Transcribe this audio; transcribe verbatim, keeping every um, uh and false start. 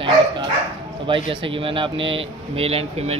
इसका। तो भाई जैसे कि मैंने अपने male and female.